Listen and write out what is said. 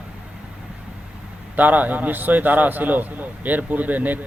নিশ্চয় তারা ছিল এর পূর্বে নেক।